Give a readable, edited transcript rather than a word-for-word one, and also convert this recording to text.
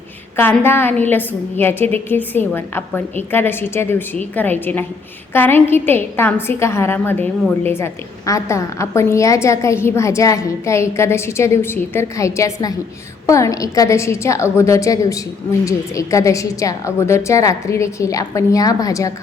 कांदा आणि लसूण याचे देखील सेवन आपण एकादशीच्या दिवशी करायचे नाही, कारण की ते तामसिक आहारामध्ये मोडले जाते. आता आपण या ज्या काही भाज्या आहेत त्या एकादशीच्या दिवशी तर खायच्याच नाही, पण एकादशीच्या अगोदरच्या दिवशी म्हणजेच एकादशीच्या अगोदरच्या रात्री देखील आपण या भाज्या.